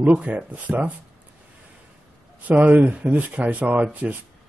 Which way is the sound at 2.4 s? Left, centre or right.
Centre.